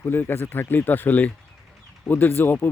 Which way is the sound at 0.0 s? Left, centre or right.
Left.